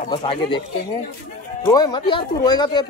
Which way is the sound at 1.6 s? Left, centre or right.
Centre.